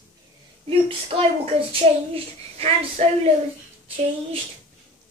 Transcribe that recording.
Luke Skywalker's changed. Han Solo has changed.